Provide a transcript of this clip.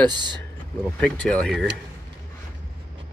This little pigtail here.